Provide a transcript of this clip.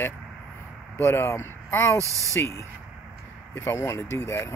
But I'll see if I want to do that.